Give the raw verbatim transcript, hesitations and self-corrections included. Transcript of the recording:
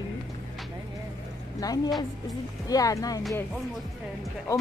Nine years. Nine years? Is it? Yeah, nine years. Almost ten.